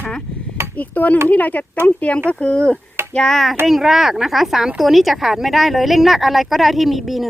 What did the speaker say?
อีกตัวหนึ่งที่เราจะต้องเตรียมก็คือ ยาเร่งรากนะคะ3ตัวนี้จะขาดไม่ได้เลยเร่งรากอะไรก็ได้ที่มี B1